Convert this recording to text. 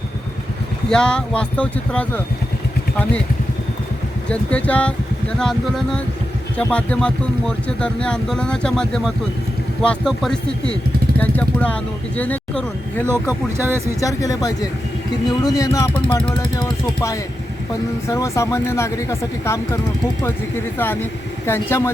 या वास्तव चित्राचं आम्ही जनतेच्या जनआंदोलनाच्या माध्यमातून, मोर्चे धरणे आंदोलनाच्या माध्यमातून वास्तव परिस्थिती त्यांच्या पुढे आणू की जेणेकरून हे लोक पुढच्या वेळेस विचार केले पाहिजे की निवडून येणं आपण भांडवलाच्यावर सोपं आहे, पण सर्वसामान्य नागरिकासाठी काम करणं खूप जिकिरीचं आणि त्यांच्यामध्ये.